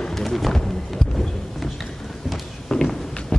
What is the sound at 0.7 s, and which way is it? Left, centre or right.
Music, centre.